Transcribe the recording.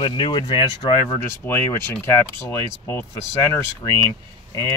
The new advanced driver display, which encapsulates both the center screen and